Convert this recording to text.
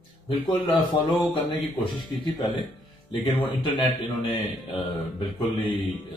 बिल्कुल फॉलो करने की कोशिश की थी पहले, लेकिन वो इंटरनेट इन्होंने बिल्कुल ही।